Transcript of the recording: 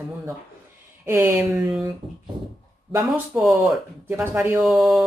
mundo. Llevas varios.